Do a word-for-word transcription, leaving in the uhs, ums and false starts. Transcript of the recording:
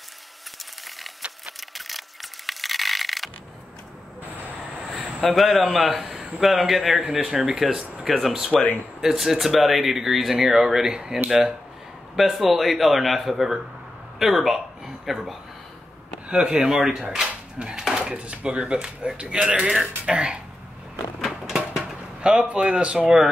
I'm glad I'm uh, I'm glad I'm getting air conditioner because because I'm sweating. It's it's about eighty degrees in here already, and uh, best little eight dollar knife I've ever ever bought, ever bought. Okay, I'm already tired. All right, get this booger back together here. All right. Hopefully this will work.